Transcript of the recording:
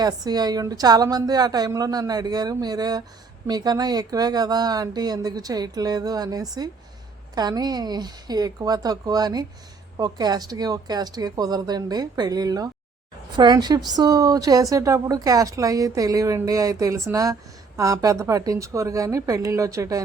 SC అయ్యుండి చాలామంది ఆ టైంలో నన్ను అడిగారు, మీరే మీకన్నా ఎక్కువే కదా అంటే ఎందుకు చేయట్లేదు అనేసి. కానీ ఎక్కువ తక్కువ అని ఒక క్యాస్ట్కి ఒక క్యాస్ట్కి కుదరదండి పెళ్ళిళ్ళు. ఫ్రెండ్షిప్స్ చేసేటప్పుడు క్యాస్ట్లు అవి తెలియవండి, అవి తెలిసినా పెద్ద పట్టించుకోరు. కానీ పెళ్ళిళ్ళు వచ్చే టైం.